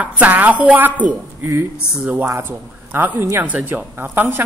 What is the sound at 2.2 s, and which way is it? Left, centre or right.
A woman's voice, right.